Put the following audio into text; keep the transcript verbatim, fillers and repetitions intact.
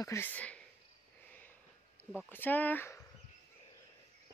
भएको छ।